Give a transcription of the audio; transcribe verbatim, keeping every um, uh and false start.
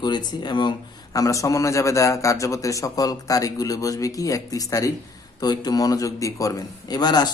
করেছি এবং আমরা সমন্বয় জাবেদা কার্যপত্রের সকল তারিখগুলো বসবে কি একত্রিশ তারিখ। তো একটু মনোযোগ দিয়ে করবেন। এবার।